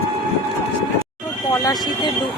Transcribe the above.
তো পলাশিতে।